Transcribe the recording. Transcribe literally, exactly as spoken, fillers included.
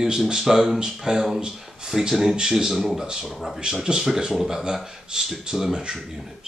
Using stones, pounds, feet and inches and all that sort of rubbish. So just forget all about that, stick to the metric units.